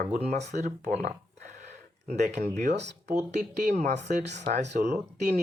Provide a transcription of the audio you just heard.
মাগুর মাছের পোনা। দেখেন ভিউয়ার্স, প্রতিটি মাছের সাইজ হলো 3।